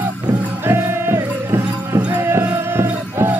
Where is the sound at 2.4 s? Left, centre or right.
Right.